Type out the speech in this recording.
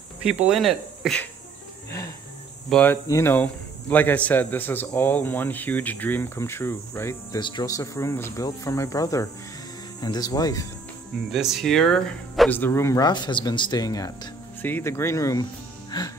People in it. But, you know, like I said, this is all one huge dream come true, right? This Joseph room was built for my brother and his wife. And this here is the room Raf has been staying at. See, the green room.